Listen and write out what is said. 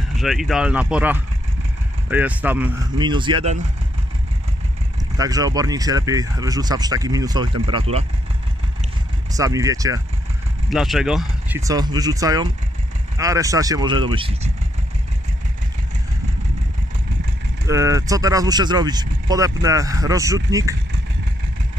Że idealna pora, jest tam -1, także obornik się lepiej wyrzuca przy takich minusowych temperaturach. Sami wiecie dlaczego, ci co wyrzucają, a reszta się może domyślić. Co teraz muszę zrobić? Podepnę rozrzutnik.